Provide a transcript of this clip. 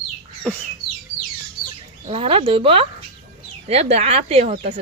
লারা দইব রে আতে হতাছে।